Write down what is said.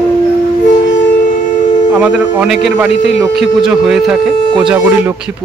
আমাদের অনেকের বাড়িতেই লক্ষ্মী পুজো হয়ে থাকে, কোজাগরী লক্ষ্মী।